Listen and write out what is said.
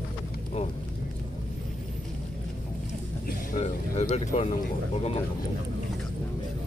Oh. Helmet ko nang bo, program ang mo.